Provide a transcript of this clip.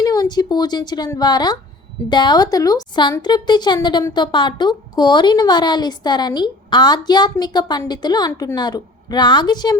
ఉంచి పూజించడం ద్వారా దేవతలు సంతృప్తి చెందడంతో పాటు కోరిన వరాలు ఇస్తారని ఆధ్యాత్మిక పండితులు అంటున్నారు. రాగి చెంబు.